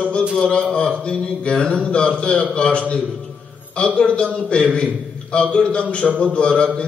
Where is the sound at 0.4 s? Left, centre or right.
Centre.